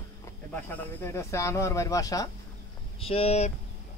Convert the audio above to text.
এই বাসাটার ভিতরে এটা হচ্ছে আনোয়ার ভাইয়ের বাসা। সে